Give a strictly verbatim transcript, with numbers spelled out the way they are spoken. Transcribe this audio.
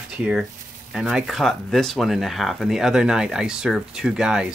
Here, and I cut this one in half, and the other night I served two guys.